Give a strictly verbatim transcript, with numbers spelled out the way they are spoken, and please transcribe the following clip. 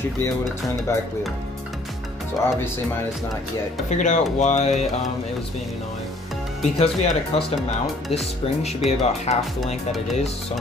Should be able to turn the back wheel. So obviously mine is not yet. I figured out why um, it was being annoying. Because we had a custom mount, this spring should be about half the length that it is. So